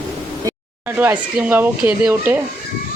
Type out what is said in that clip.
একটু আইসক্রিম খাবো, খেয়ে দিয়ে উঠে।